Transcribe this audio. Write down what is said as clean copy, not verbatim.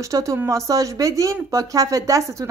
انگشتاتون ماساژ بدین، با کف دستتون.